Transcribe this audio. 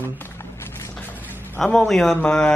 I'm only on my